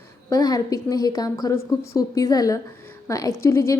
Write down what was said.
पण हार्पिकने हे काम खरंच खूप सोपी झालं. ॲक्च्युली जे.